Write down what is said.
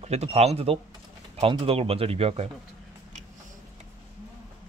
그래도 바운드독? 바운드독을 먼저 리뷰할까요?